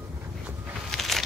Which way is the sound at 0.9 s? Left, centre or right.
Centre.